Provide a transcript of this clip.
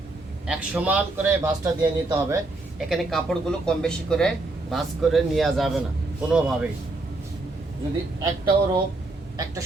এক সমান করে ভাঁজটা দিয়ে নিতে হবে। এখানে কাপড়গুলো কম বেশি করে ভাঁজ করে নেওয়া যাবে না কোনোভাবেই। যদি একটাও রোগ একটা।